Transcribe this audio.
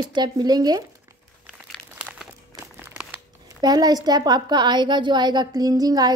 Step मिलेंगे। पहला step आपका आएगा जो आएगा क्लींजिंग आएगा।